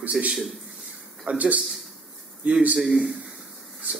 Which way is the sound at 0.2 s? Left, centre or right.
Centre.